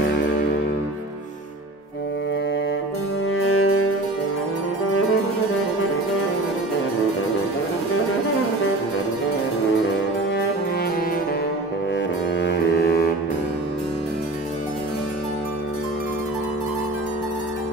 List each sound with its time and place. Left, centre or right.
3.4 s music: left
12.4 s music: left